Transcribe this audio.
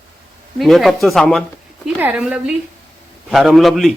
मेकअपचं सामान. ही फॅरम lovely. फॅरम lovely.